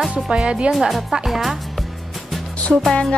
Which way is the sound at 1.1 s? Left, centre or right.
Centre.